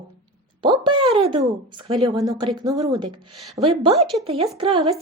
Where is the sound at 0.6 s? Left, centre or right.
Centre.